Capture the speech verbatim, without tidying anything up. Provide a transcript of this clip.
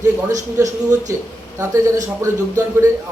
যে গণেশ পূজা শুরু হচ্ছে, তাতে যেন সকলে যোগদান করে।